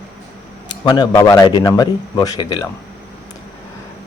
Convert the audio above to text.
মানে বাবার আইডি নাম্বারই বসিয়ে দিলাম।